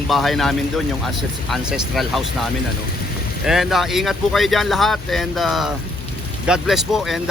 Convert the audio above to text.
Bahay namin doon, yung ancestral house namin, ano. And ingat po kayo diyan lahat and God bless po and